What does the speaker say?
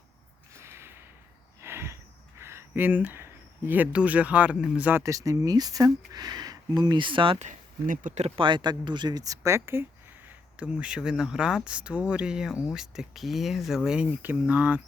Він є дуже гарним затишним місцем, бо мій сад не потерпає так дуже від спеки, тому що виноград створює ось такі зелені кімнати.